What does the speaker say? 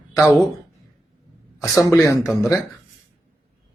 ತಾವು ಅಸೆಂಬ್ಲಿ ಅಂತಂದ್ರೆ.